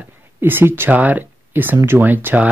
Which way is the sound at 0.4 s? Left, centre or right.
Right.